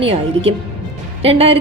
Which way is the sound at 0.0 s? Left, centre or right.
Centre.